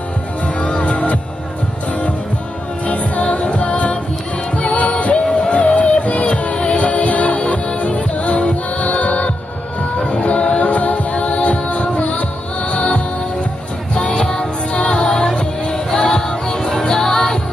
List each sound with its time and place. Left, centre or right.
0.6 s music: left
2.9 s music: left; by 17.4 s centre